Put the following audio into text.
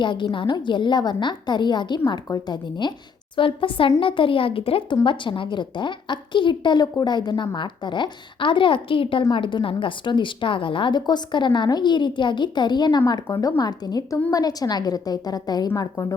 ನಾನು ಎಲ್ಲವನ್ನು ತರಿಯಾಗಿ ಮಾಡ್ಕೊಳ್ತಾ ಇದ್ದೀನಿ. ಸ್ವಲ್ಪ ಸಣ್ಣ ತರಿಯಾಗಿದ್ದರೆ ತುಂಬ ಚೆನ್ನಾಗಿರುತ್ತೆ. ಅಕ್ಕಿ ಹಿಟ್ಟಲ್ಲೂ ಕೂಡ ಇದನ್ನು ಮಾಡ್ತಾರೆ, ಆದರೆ ಅಕ್ಕಿ ಹಿಟ್ಟಲ್ಲಿ ಮಾಡಿದ್ದು ನನಗೆ ಅಷ್ಟೊಂದು ಇಷ್ಟ ಆಗಲ್ಲ. ಅದಕ್ಕೋಸ್ಕರ ನಾನು ಈ ರೀತಿಯಾಗಿ ತರಿಯನ್ನು ಮಾಡಿಕೊಂಡು ಮಾಡ್ತೀನಿ. ತುಂಬಾ ಚೆನ್ನಾಗಿರುತ್ತೆ ಈ ಥರ ತರಿ ಮಾಡಿಕೊಂಡು.